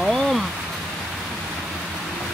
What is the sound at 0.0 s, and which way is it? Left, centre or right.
Rain, centre.